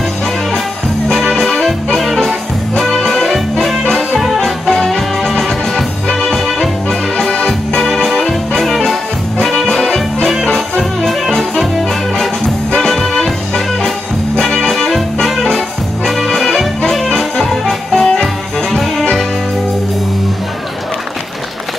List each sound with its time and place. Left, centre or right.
1.0 s music: centre
2.8 s music: centre
4.4 s music: centre
7.3 s organ: left
7.8 s music: centre
12.7 s music: centre
16.3 s music: centre